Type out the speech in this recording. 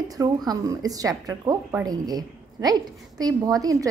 Through हम इस chapter को पढ़ेंगे, राइट। तो ये बहुत ही